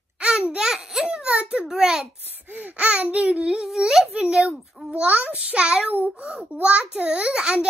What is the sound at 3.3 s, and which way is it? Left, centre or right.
Speech, right.